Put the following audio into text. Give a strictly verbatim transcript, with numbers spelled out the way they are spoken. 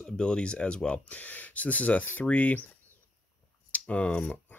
Abilities as well. So this is a three um,